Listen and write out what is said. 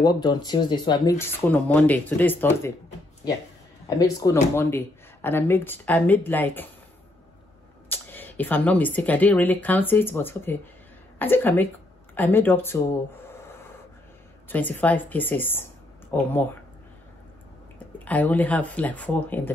Worked on Tuesday, so I made scone on Monday. Today is Thursday. Yeah, I made scone on Monday, and I made like, if I'm not mistaken, I didn't really count it, but okay, I think I made up to 25 pieces or more. I only have like 4 in the